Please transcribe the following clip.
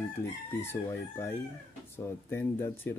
Click Piso Wi-Fi. So 10.0.